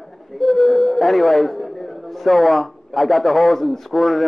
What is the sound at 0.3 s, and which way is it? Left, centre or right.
A man's voice, centre.